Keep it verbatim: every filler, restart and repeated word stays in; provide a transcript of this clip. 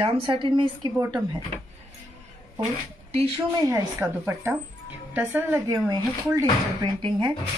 जाम satin में इसकी bottom है और टिश्यू में है इसका दुपट्टा, टसल लगे हुए हैं, full digital printing है।